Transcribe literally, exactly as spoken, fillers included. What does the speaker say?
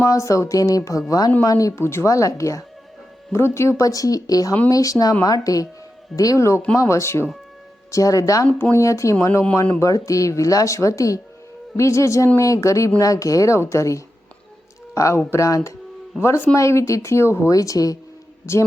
સૌ તેને ભગવાન માની પૂજવા લાગ્યા. મૃત્યુ પછી એ હંમેશના માટે દેવલોકમાં વસ્યો. જ્યારે દાન પુણ્યથી મનોમન બળતી વિલાસવતી બીજે જન્મે ગરીબના ઘેર અવતરી. આ ઉપરાંત વર્ષમાં એવી તિથિઓ હોય છે જેમ.